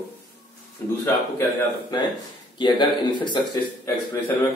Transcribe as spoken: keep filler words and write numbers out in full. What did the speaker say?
दूसरा आपको क्या याद रखना है कि अगर इनफिक्स एक्सप्रेशन में।